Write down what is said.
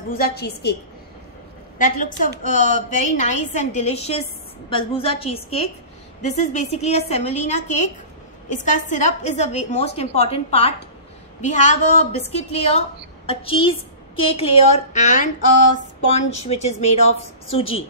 Basbousa cheesecake. That looks a very nice and delicious basbousa cheesecake. This is basically a semolina cake. Iska syrup is the most important part. We have a biscuit layer, a cheesecake layer and a sponge which is made of suji.